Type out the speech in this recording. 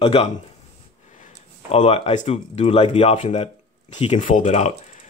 a gun. Although I still do like the option that he can fold it out.